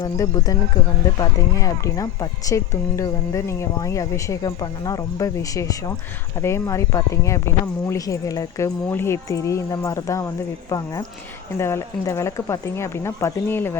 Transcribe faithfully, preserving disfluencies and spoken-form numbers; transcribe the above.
வந்து புதனுக்கு வந்து பார்த்தீங்க அப்படின்னா பச்சை துண்டு வந்து நீங்கள் வாங்கி அபிஷேகம் பண்ணுனா ரொம்ப விசேஷம். அதே மாதிரி பார்த்தீங்க அப்படின்னா மூலிகை விளக்கு, மூலிகை திரி இந்த மாதிரி தான் வந்து விற்பாங்க. இந்த விள இந்த விளக்கு பார்த்தீங்க அப்படின்னா பதினேழு.